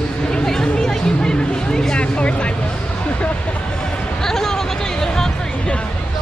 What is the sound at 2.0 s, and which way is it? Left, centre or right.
Speech, left.